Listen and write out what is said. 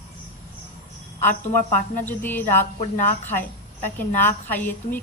আর তোমার পার্টনার যদি রাগ করে না খায়, তাকে না খাইয়ে তুমি